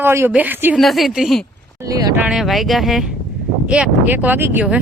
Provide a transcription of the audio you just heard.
વળિયો બેસતી નથી તી. અટાણે વાગ્યા હે 1 વાગી ગયો હે.